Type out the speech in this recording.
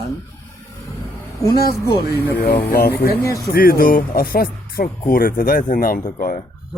У нас були інопланетяни, конечно. Діду, а що курите? Дайте нам таке.